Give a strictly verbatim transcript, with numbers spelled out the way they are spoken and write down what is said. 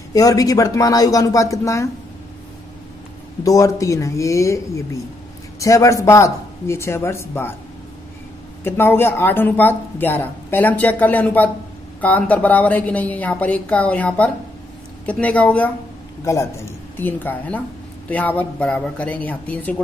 ए और बी की वर्तमान आयु का अनुपात कितना है, दो और तीन है, ये ये बी। छह वर्ष बाद, ये छह वर्ष बाद कितना हो गया, आठ अनुपात ग्यारह। पहले हम चेक कर लें अनुपात का अंतर बराबर है कि नहीं है। यहाँ पर एक का और यहाँ पर कितने का हो गया, गलत है, ये तीन का है ना, तो यहाँ पर बराबर करेंगे, यहाँ तीन से।